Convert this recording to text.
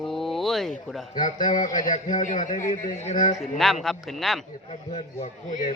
อ้ยพูดอะ ครับแต่ว่าก็อยากแผ่วยอดได้นิดนึงนะครับ ขึ้นงามครับขึ้นงาม ลำเพื่อนบวกผู้ใหญ่